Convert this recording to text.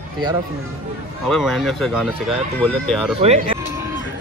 तैयार हो सुनने के लिए? अबे मैंने उसे गाना सिखाया, तू बोले तैयार हो सुनने के लिए।